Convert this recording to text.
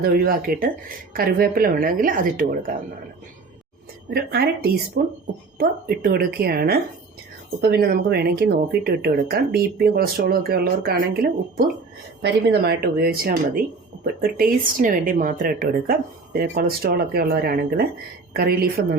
അത് ഒഴിവാക്കിയിട്ട് കറിവേപ്പില വേണമെങ്കിൽ അതിട്ട് കൊടുക്കാവുന്നതാണ്. ഒരു 1/2 ടീസ്പൂൺ ഉപ്പ് ഇട്ട് കൊടുക്കുകയാണ്. ഉപ്പ് പിന്നെ നമുക്ക് വേണമെങ്കിൽ നോക്കിയിട്ട് ഇട്ട് കൊടുക്കാം. BPയും കൊളസ്ട്രോളും ഒക്കെ ഉള്ളവർക്കാണെങ്കിൽ ഉപ്പ് പരിമിതമായിട്ട് ഉപയോഗിച്ചാൽ മതി. ഉപ്പ് ഒരു ടേസ്റ്റിന് വേണ്ടി മാത്രം ഇട്ട് കൊടുക്കാം. പിന്നെ കൊളസ്ട്രോളൊക്കെ ഉള്ളവരാണെങ്കിൽ കറി ലീഫ്.